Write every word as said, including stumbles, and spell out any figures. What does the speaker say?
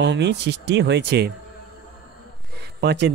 সমভূমি সৃষ্টি হয়েছে। পাঁচের।